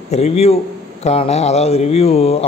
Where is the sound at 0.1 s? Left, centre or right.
Left.